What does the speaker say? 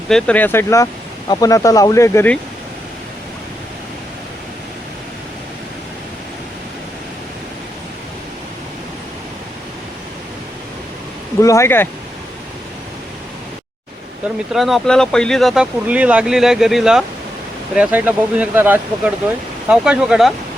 तर या साईडला आपण आता लावले गरी. गुल्लू आहे काय? तर मित्रांनो, आपल्याला पहिलीच आता कुर्ली लागलेली आहे गरीला. तर या साईडला बघू शकता, राज पकडतोय. सावकाश पकडा.